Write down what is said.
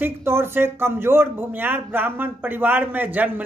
आर्थिक तौर से कमजोर भूमिहार ब्राह्मण परिवार में जन्म।